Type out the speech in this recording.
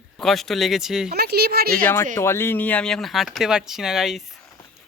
কষ্ট লেগেছে। আমার ক্লিপ হারিয়ে এই যে আমার ট্রলি নিয়ে আমি এখন হাঁটতে পারছি না গাইস।